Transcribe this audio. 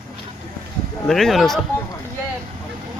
দেখেছি।